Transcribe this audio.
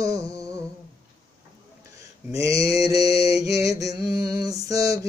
मेरे ये दिन सभी।